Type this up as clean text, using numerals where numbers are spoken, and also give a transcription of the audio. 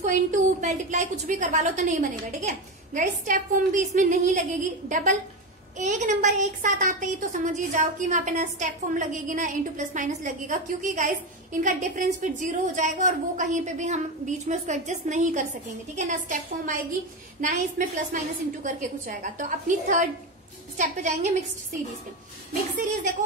इसको into multiply कुछ भी करवा लो तो नहीं बनेगा, ठीक है guys. Step form भी इसमें नहीं लगेगी। डबल एक नंबर एक साथ आते ही तो समझ ही जाओ कि वहां पे ना स्टेप फॉर्म लगेगी ना into plus minus लगेगा, क्योंकि गाइस इनका डिफरेंस फिर जीरो हो जाएगा और वो कहीं पे भी हम बीच में उसको एडजस्ट नहीं कर सकेंगे, ठीक है। ना स्टेप फॉर्म आएगी ना ही इसमें plus minus into करके कुछ आएगा। तो अपनी थर्ड स्टेप पे जाएंगे मिक्स्ड सीरीज पे। मिक्स सीरीज देखो।